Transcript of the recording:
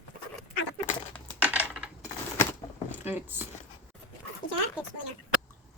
Evet. 2, 3.